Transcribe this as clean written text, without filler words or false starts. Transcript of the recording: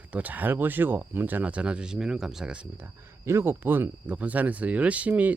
또 잘 보시고 문자나 전화 주시면 감사하겠습니다. 7분 높은 산에서 열심히.